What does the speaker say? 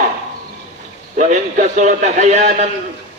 وإن كثرت أحيانا.